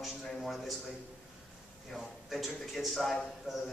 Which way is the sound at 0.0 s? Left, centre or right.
Centre.